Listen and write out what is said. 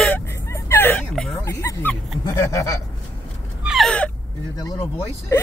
Damn, girl, easy. Is it the little voices?